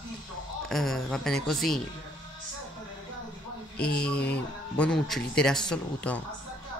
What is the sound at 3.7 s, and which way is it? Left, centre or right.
Mantra, left.